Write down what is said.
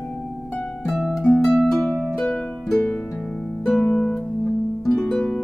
(no speech)